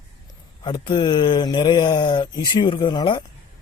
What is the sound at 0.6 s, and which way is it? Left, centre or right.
Speech, centre.